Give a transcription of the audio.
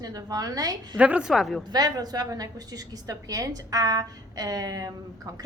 Dowolnej. We Wrocławiu. We Wrocławiu na Kościuszki 105, a konkretnie.